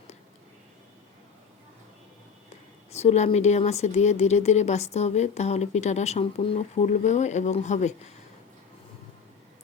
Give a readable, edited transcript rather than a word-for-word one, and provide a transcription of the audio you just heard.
চুলা মিডিয়াম আছে দিয়ে ধীরে ধীরে বাছতে হবে, তাহলে পিঠাটা সম্পূর্ণ ফুলবেও এবং হবে।